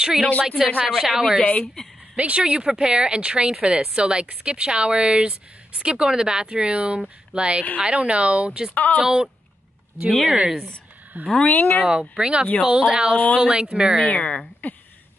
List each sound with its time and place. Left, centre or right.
0.0 s a woman's voice: centre
1.4 s speech: left
2.1 s speech: right
8.7 s speech: left
9.0 s a woman's voice: centre
11.4 s speech: left
11.9 s a woman's voice: centre
14.6 s speech: left